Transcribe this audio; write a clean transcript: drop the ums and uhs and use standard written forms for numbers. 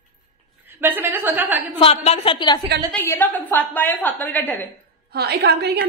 वैसे मैंने सोचा था कि फातिमा के साथ फिर ऐसे कर लेते, ये लोग फातिमा है, फातिमा भी ना डरे। हाँ, एक काम करेंगे।